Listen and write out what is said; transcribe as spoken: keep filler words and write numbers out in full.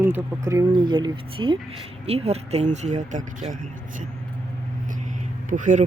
Покривні ялівці і гортензія так тягнеться. Пухиро.